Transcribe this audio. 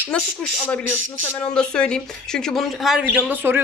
Nasıl kuş alabiliyorsunuz? Hemen onu da söyleyeyim. Çünkü bunu her videomda soruyorsunuz.